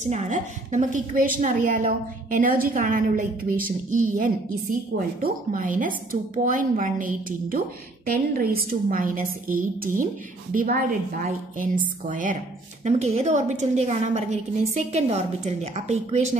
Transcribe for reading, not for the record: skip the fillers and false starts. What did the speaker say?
ആണ്. നമുക്ക് ഇക്വേഷൻ അറിയാലോ. എനർജി കാണാനുള്ള equation En is equal to -2.18 into 10 raise to -18 divided by n square. നമുക്ക് ഏത് ഓർബിറ്റലിന്റെ കാണാൻ പറഞ്ഞിരിക്കുന്നത്? സെക്കൻഡ് ഓർബിറ്റലിന്റെ. അപ്പൊ ഇക്വേഷൻ.